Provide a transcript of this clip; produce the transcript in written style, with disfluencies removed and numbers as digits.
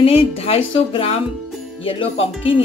मैंने 250 ग्राम yellow pumpkin.